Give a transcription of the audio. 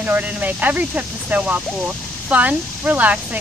In order to make every trip to Stonewall Pool fun, relaxing,